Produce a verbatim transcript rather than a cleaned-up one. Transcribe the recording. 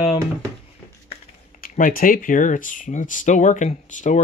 Um, my tape here, it's, it's still working, still working.